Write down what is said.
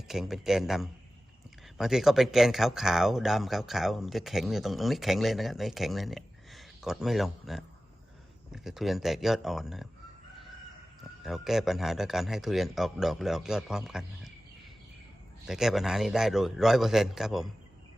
แข็งเป็นแกนดำ บางทีก็เป็นแกนขาวๆดำขาวๆมันจะแข็งอยู่ตรงนี้แข็งเลยนะครับตรงนี้แข็งเลยเนี่ย กดไม่ลงนะ นี่คือทุเรียนแตกยอดอ่อนนะครับ เราแก้ปัญหาด้วยการให้ทุเรียนออกดอกและออกยอดพร้อมกันนะครับ แต่แก้ปัญหานี้ได้โดย100%ครับผม